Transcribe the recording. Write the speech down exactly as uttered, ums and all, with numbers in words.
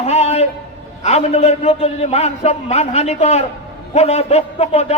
হয়, আমিনুলের বিরুদ্ধে যদি মান মানহানিকর কোন বক্তব্য দেওয়া।